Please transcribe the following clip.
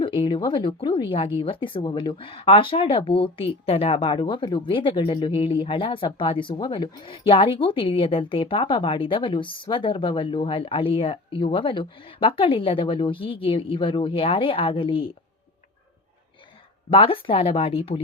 ಏಳುವವಳು, ಕ್ರೂರಿಯಾಗಿ ವರ್ತಿಸುವವಳು, ಆಷಾಢಭೂತಿತನ ಮಾಡುವವಳು, ವೇದಗಳನ್ನು ಹೇಳಿ ಹಣ ಸಂಪಾದಿಸುವವಳು, ಯಾರಿಗೂ ತಿಳಿಯದಂತೆ ಪಾಪ ಮಾಡಿದವಳು, ಸ್ವಧರ್ಮವನ್ನು ಅಳೆಯುವವಳು, ಮಕ್ಕಳಿಲ್ಲದವಳು, ಹೀಗೆ ಇವರು ಯಾರೇ ಆಗಲಿ ಮಾಘಸ್ನಾನ ಮಾಡಿ.